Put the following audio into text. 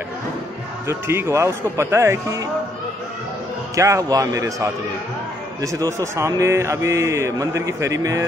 जो ठीक हुआ उसको पता है कि क्या हुआ मेरे साथ में। जैसे दोस्तों सामने अभी मंदिर की फेरी में।